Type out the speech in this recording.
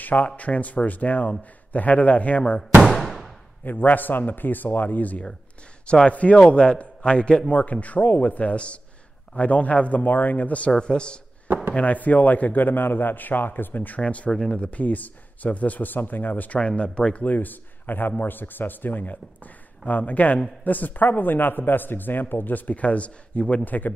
Shot transfers down, the head of that hammer, it rests on the piece a lot easier. So I feel that I get more control with this. I don't have the marring of the surface, and I feel like a good amount of that shock has been transferred into the piece. So if this was something I was trying to break loose, I'd have more success doing it. Again, this is probably not the best example just because you wouldn't take a